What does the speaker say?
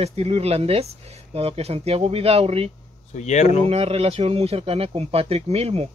Estilo irlandés, dado que Santiago Vidaurri Su yerno. Tuvo una relación muy cercana con Patrick Milmo.